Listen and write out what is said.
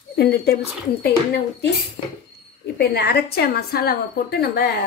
2 table spoon எண்ணெய் ஊற்றி இப்போ இந்த அரைச்ச மசாலாவை போட்டு நம்ம